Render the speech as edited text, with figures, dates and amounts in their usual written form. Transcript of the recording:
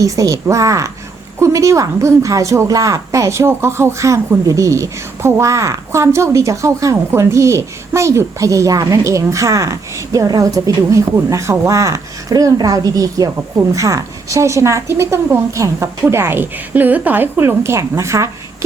เสธว่า คุณไม่ได้หวังพึ่งพาโชคลาภแต่โชคก็เข้าข้างคุณอยู่ดี เพราะว่าความโชคดีจะเข้าข้างของคนที่ไม่หยุดพยายามนั่นเองค่ะ เดี๋ยวเราจะไปดูให้คุณนะคะว่า เรื่องราวดีๆเกี่ยวกับคุณค่ะชัยชนะที่ไม่ต้องลงแข่งกับผู้ใด หรือต่อให้คุณลงแข่งนะคะ